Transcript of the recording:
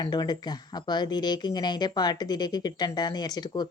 കണ്ടുകൊണ്ടിരിക്കുക. അപ്പോൾ ഇതിലേക്ക് ഇങ്ങനെ അതിന്റെ പാട്ട് ഇതിലേക്ക് കിട്ടണ്ടെന്ന് വിചാരിച്ചിട്ട്.